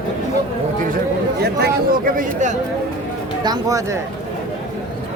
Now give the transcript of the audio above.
এর থেকে ওকে বেশি দাম কয়েছে।